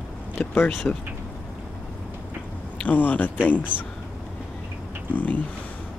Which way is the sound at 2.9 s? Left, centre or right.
Left.